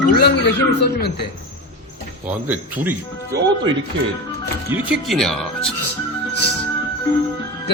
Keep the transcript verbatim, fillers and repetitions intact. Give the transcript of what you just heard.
몰랑이가 힘을 써주면 돼. 와, 근데 둘이 껴도 이렇게, 이렇게 끼냐.